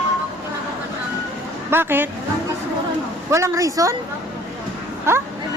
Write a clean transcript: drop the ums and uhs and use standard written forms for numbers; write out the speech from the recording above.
Bakit? Walang reason? Ha?